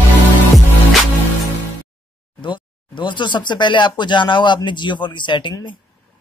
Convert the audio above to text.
दोस्तों सबसे पहले आपको जाना होगा अपने जियो फोन की सेटिंग में।